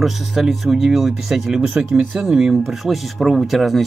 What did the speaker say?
Просто столица удивила писателя высокими ценами, ему пришлось испробовать разные